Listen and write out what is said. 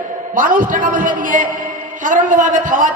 মানুষ টাকা পয়সা দিয়ে সাধারণভাবে খাওয়া।